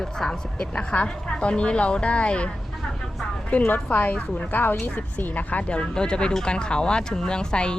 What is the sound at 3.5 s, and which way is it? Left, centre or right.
A woman's voice, left.